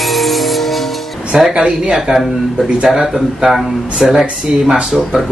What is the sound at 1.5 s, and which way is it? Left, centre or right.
Speech, right.